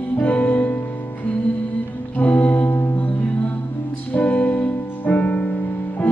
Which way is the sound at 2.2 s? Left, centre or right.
Left.